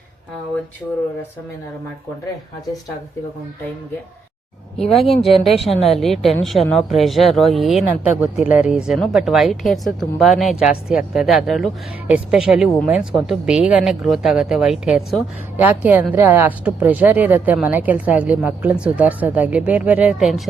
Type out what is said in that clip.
ಒಂಚೂರು ರಸಮ್ ಏನಾರು ಮಾಡಿಕೊಂಡ್ರೆ ಅಡ್ಜಸ್ಟ್ ಆಗುತ್ತೆ ಇವಾಗ ಒಂದು ಟೈಮ್ಗೆ. ಇವಾಗಿನ ಜನ್ರೇಷನಲ್ಲಿ ಟೆನ್ಷನು, ಪ್ರೆಷರು ಏನಂತ ಗೊತ್ತಿಲ್ಲ reason, but white hairs ತುಂಬಾ ಜಾಸ್ತಿ ಆಗ್ತಾಯಿದೆ. ಅದರಲ್ಲೂ ಎಸ್ಪೆಷಲಿ ವುಮೆನ್ಸ್ಗಂತೂ ಬೇಗನೆ ಗ್ರೋತ್ ಆಗುತ್ತೆ ವೈಟ್ ಹೇರ್ಸು. ಯಾಕೆ ಅಂದರೆ ಅಷ್ಟು ಪ್ರೆಷರ್ ಇರುತ್ತೆ, ಮನೆ ಕೆಲಸ ಆಗಲಿ, ಮಕ್ಕಳನ್ನ ಸುಧಾರಿಸೋದಾಗಲಿ, ಬೇರೆ ಬೇರೆ ಟೆನ್ಷನ್.